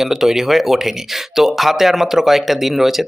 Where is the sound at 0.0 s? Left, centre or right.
Centre.